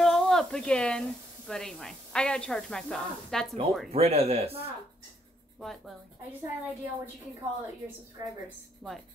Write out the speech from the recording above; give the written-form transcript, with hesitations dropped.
All up again. But anyway, I gotta charge my phone. That's important. Don't Brita this. Mom. What, Lily? I just had an idea what you can call your subscribers. What?